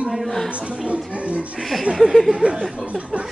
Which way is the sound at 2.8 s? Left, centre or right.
Right.